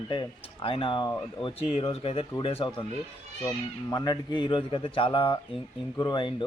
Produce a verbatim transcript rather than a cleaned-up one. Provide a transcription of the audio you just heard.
అంటే ఆయన వచ్చి ఈ రోజుకైతే టూ డేస్ అవుతుంది. సో మొన్నటికి ఈ రోజుకైతే చాలా ఇంప్రూవ్ అయిండు.